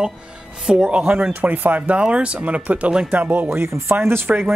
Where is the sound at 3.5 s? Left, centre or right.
Right.